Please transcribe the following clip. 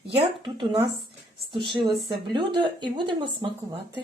Як тут у нас стушилося блюдо, і будемо смакувати.